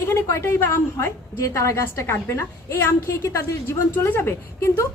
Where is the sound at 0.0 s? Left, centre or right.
Left.